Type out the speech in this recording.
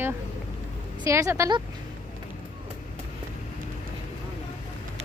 CR sa talot.